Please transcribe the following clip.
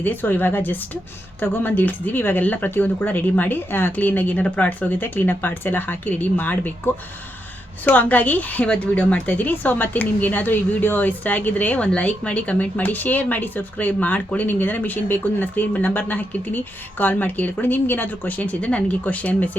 So ಇವಾಗ just ತೊಗೊಂಬಂದು ಇಳಿಸಿದ್ದೀವಿ. ಇವಾಗೆಲ್ಲ ಪ್ರತಿಯೊಂದು ಕೂಡ ರೆಡಿ ಮಾಡಿ, ಕ್ಲೀನಾಗಿ ಏನಾದ್ರು ಪಾರ್ಟ್ಸ್ ಹೋಗಿದ್ದೆ, ಕ್ಲೀನಾಗಿ ಪಾರ್ಟ್ಸ್ ಎಲ್ಲ ಹಾಕಿ ರೆಡಿ ಮಾಡಬೇಕು. ಸೊ ಹಂಗಾಗಿ ಇವತ್ತು ವೀಡಿಯೋ ಮಾಡ್ತಾಯಿದ್ದೀನಿ. ಸೊ ಮತ್ತು ನಿಮ್ಗೆ ಏನಾದರೂ ಈ ವಿಡಿಯೋ ಇಷ್ಟ ಆಗಿದ್ರೆ ಒಂದು ಲೈಕ್ ಮಾಡಿ, ಕಮೆಂಟ್ ಮಾಡಿ, ಶೇರ್ ಮಾಡಿ, ಸಬ್ಸ್ಕ್ರೈಬ್ ಮಾಡ್ಕೊಳ್ಳಿ. ನಿಮ್ಗೆ ಏನಾದ್ರು ಮಿಷಿನ್ ಬೇಕು, ನನ್ನ ಸ್ಕ್ರೀನ್ ನಂಬರ್ನ ಹಾಕಿರ್ತೀನಿ, ಕಾಲ್ ಮಾಡಿ ಕೇಳ್ಕೊಳ್ಳಿ. ನಿಮ್ಗೆ ಏನಾದರೂ ಕ್ವಶನ್ಸ್ ಇದ್ದರೆ ನನಗೆ ಕ್ವಶನ್ ಮೆಸೇಜ್.